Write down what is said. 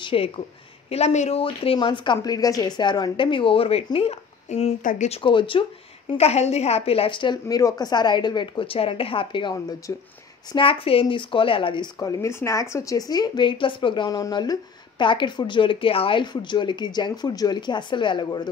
షేకు. ఇలా మీరు 3 మంత్స్ కంప్లీట్గా చేశారు అంటే మీ ఓవర్ వెయిట్ని తగ్గించుకోవచ్చు. ఇంకా healthy happy life style. మీరు ఒక్కసారి ఐడియల్ వెయిట్కి వచ్చారంటే హ్యాపీగా ఉండొచ్చు. స్నాక్స్ ఏం తీసుకోవాలి, ఎలా తీసుకోవాలి? మీరు స్నాక్స్ వచ్చేసి వెయిట్ లాస్ ప్రోగ్రాంలో ఉన్న వాళ్ళు ప్యాకెట్ ఫుడ్ జోలికి, ఆయిల్ ఫుడ్ జోలికి, జంక్ ఫుడ్ జోలికి అస్సలు వెళ్ళకూడదు.